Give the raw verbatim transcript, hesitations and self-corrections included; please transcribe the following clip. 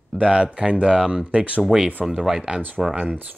That kinda um, takes away from the right answer and